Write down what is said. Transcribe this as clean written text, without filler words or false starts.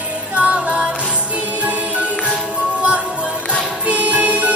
In all honesty, what would life be?